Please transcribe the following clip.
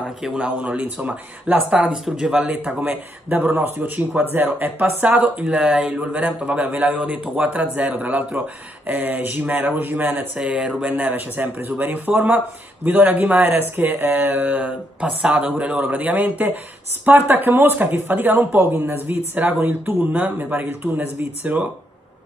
Anche 1-1 lì, insomma, l'Astana distrugge Valletta come da pronostico, 5-0 è passato. Il Wolverhampton, vabbè, ve l'avevo detto, 4-0, tra l'altro Raul Jimenez e Ruben Neves sempre super in forma. Vittoria Guimarães che è passato pure loro praticamente. Spartak Mosca che fatica non poco in Svizzera con il Thun, mi pare che il Thun è svizzero.